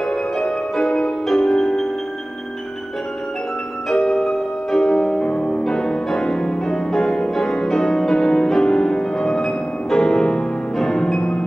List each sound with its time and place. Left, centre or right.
0.0 s music: centre
4.1 s music: centre